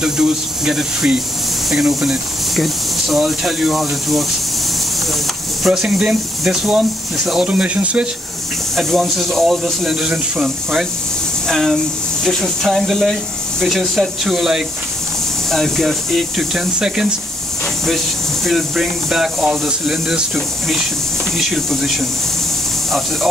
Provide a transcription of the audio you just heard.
The doors get it free. I can open it. Good. So I'll tell you how this works. Pressing this one, this is the automation switch, advances all the cylinders in front, right? And this is time delay, which is set to like, I guess 8 to 10 seconds, which will bring back all the cylinders to initial position. After.